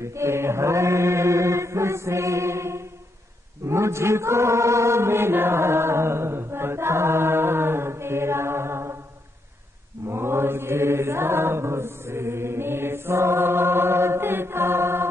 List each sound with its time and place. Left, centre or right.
0.0 s chant: right
10.0 s chant: right